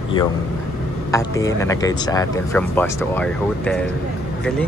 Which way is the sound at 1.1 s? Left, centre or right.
Centre.